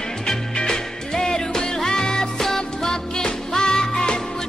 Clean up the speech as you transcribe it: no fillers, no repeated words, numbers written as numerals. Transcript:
Later we'll have some pumpkin pie and we'll